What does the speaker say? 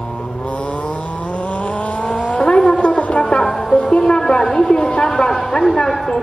ただいまスタートしました。ゼッケンナンバー23番谷直樹選。